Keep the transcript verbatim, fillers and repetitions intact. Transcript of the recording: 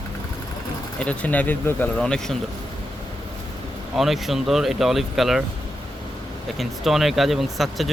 এটা হচ্ছে navy blue colour, অনেক সুন্দর, অনেক সুন্দর। এটা অলিভ কালার, দেখেন স্টোনের কাজ এবং সাচ্চা।